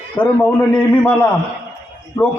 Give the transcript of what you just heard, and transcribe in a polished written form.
करण भाऊनं नेहमी मला लोक.